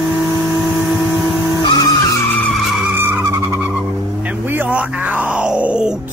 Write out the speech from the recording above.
And we are out.